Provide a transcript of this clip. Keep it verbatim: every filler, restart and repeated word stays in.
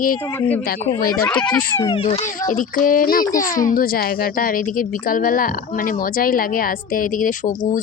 দেখো ওয়েদারটা কি সুন্দর, এদিকে না খুব সুন্দর জায়গাটা। আর এদিকে বিকালবেলা মানে মজাই লাগে আসতে, এদিকে সবুজ।